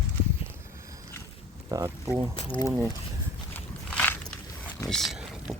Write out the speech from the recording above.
Так, по гумі. Ось.